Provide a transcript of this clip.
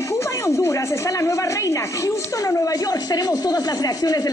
Cuba y Honduras está la nueva reina, Houston o Nueva York. Tenemos todas las reacciones de